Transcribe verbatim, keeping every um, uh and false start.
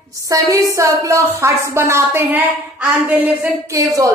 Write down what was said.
Semi circular huts बनाते हैं and they live in caves also.